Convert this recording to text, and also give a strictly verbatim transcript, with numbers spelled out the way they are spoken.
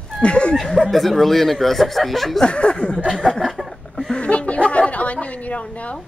Is it really an aggressive species? You mean you have it on you and you don't know?